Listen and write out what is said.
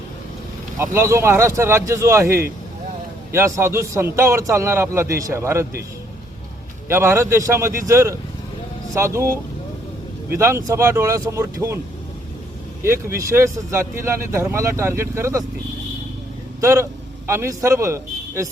आपला जो महाराष्ट्र राज्य जो आहे, या साधू संतावर चालणारा आपला देश आहे भारत देश. या भारत देशामध्ये जर साधू विधानसभा डोळ्यासमोर ठेवून एक विशेष जातीला आणि धर्माला टार्गेट करत असतील, तर आम्ही सर्व.